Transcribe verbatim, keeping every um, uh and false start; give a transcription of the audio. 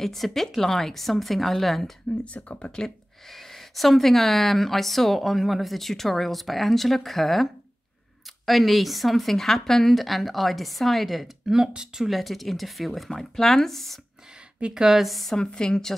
It's a bit like something I learned. It's a copper clip. Something um, I saw on one of the tutorials by Angela Kerr. Only something happened and I decided not to let it interfere with my plans because something just